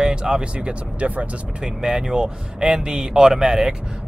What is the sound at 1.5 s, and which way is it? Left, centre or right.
Speech, centre.